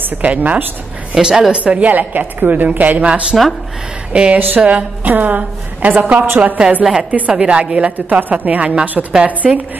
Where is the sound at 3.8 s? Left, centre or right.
Right.